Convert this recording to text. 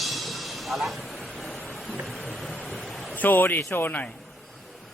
เอาละ โชว์ดิ โชว์หน่อย